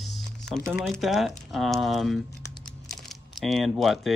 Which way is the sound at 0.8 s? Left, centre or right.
Centre.